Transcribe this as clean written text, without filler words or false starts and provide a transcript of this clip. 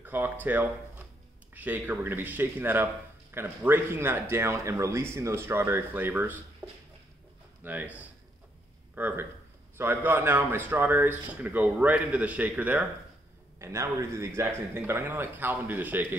Cocktail shaker. We're going to be shaking that up, kind of breaking that down and releasing those strawberry flavors. Nice. Perfect. So I've got now my strawberries, just going to go right into the shaker there. And now we're going to do the exact same thing, but I'm going to let Calvin do the shaking.